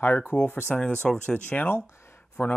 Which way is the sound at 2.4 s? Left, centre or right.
Left.